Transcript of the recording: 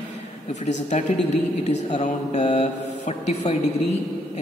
If it is a 30 degree, it is around 45 degree.